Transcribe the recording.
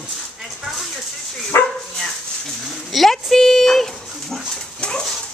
It's probably your sister you're looking at. Lexi!